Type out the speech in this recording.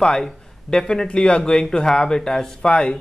5, definitely you are going to have it as 5.